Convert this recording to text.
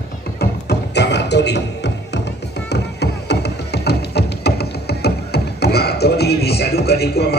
Tama'toding. Ma'toding bisa duka dikua.